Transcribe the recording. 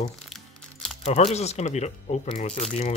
How hard is this going to be to open with there being only